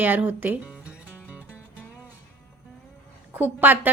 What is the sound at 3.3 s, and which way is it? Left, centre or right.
Speech, right.